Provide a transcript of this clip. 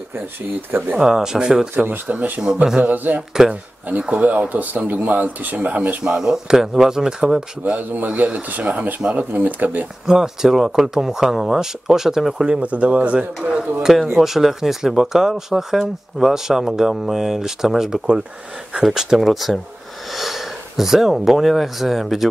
כן, שיתקבע. שאפילו יתקבע. אם אני רוצה להשתמש עם הבקר הזה, אני קובע אותו, סתם דוגמה, על 95 מעלות. כן, ואז הוא מתכבה פשוט. ואז הוא מגיע ל-95 מעלות ומתכבה. תראו, הכל פה מוכן ממש. או שאתם יכולים את הדבר הזה, כן, או שלהכניס לבקר שלכם, ואז שם גם להשתמש בכל חלק שאתם רוצים. זהו, בואו נראה איך זה בדיוק.